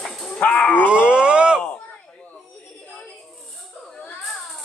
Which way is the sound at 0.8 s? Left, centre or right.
Right.